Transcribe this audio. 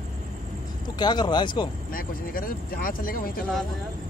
तो क्या कर रहा है इसको? मैं कुछ नहीं कर रहा, जहाँ चलेगा वहीं चला।